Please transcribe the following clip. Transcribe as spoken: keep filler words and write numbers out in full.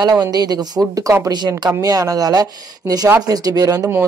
வந்து இதுக்கு food competition கம்மியானதால் இந்த short faced pier வந்து.